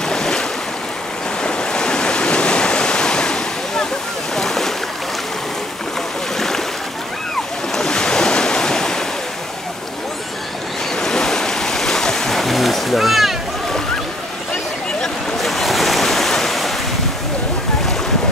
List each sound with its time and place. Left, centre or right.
0.0 s waves: centre
4.4 s boat: centre
6.3 s waves: centre
7.7 s waves: centre
11.0 s waves: centre
15.0 s waves: centre